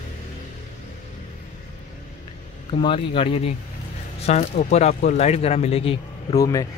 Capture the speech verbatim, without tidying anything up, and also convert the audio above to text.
कमाल की गाड़ी है जी। ऊपर आपको लाइट वगैरह मिलेगी रूम में।